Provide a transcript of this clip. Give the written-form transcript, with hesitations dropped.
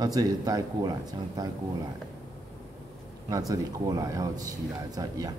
那这里带过来，这样带过来，那这里过来后起来再压。